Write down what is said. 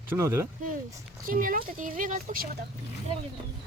चिमण्या होते का? चिमण्या नव्हत्या, ती वेगळाच पक्षी होता रंगीबेरंगी.